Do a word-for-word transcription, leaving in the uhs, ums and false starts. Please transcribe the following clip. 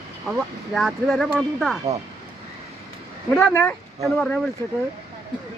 അപ്പൊ രാത്രി വരെ പോണത് കൂട്ടാ, ഇങ്ങോട്ട് വന്നേ എന്ന് പറഞ്ഞ വിളിച്ചിട്ട്.